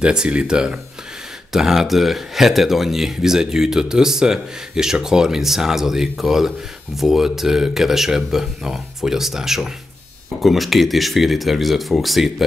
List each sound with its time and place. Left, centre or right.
0.0 s speech: centre
1.5 s speech: centre